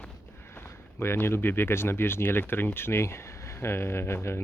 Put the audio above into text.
Bo ja nie lubię biegać na bieżni elektronicznej.